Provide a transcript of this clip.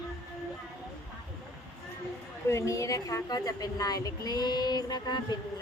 ผืนนี้นะคะก็จะเป็นลายเล็กๆนะคะเป็น